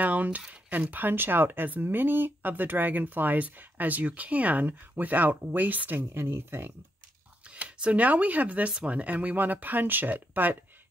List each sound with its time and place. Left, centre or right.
0.0 s a sound: right
0.5 s speech: right
7.4 s speech: right